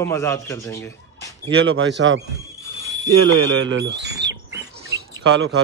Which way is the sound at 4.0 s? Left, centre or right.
Right.